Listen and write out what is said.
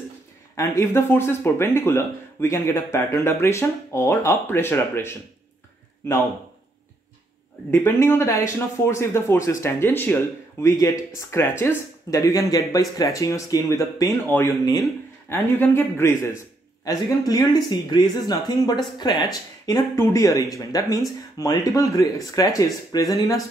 And if the force is perpendicular, we can get a patterned abrasion or a pressure abrasion. Now, depending on the direction of force, if the force is tangential, we get scratches that you can get by scratching your skin with a pin or your nail, and you can get grazes. As you can clearly see, graze is nothing but a scratch in a 2D arrangement. That means multiple scratches present in a